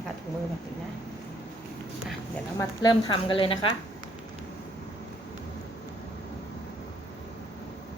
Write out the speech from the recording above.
ค่ะถุงมือแบบนี้นะ เดี๋ยวเรามาเริ่มทำกันเลยนะคะ